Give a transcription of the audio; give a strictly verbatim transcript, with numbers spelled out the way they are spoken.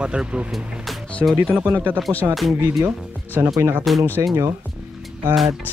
Waterproofing. So dito na po nagtatapos ang ating video. Sana po ay nakatulong sa inyo. At